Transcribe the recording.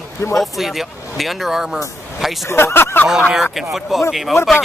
Hopefully the Under Armour High School All-American football game. I hope I